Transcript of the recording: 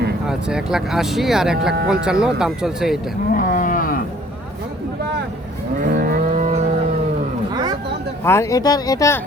আচ্ছা, 1,80,000 আর 1,55,000 দাম চলছে এইটা। আর এটার এটা।